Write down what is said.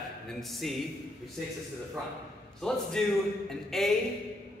And then C, which takes us to the front. So let's do an A,